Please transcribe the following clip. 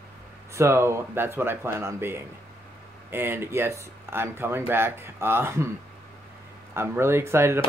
So that's what I plan on being. And yes, I'm coming back. I'm really excited about.